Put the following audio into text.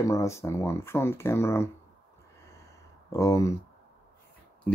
Cameras and one front camera.